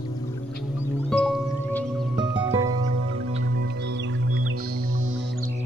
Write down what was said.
(no speech)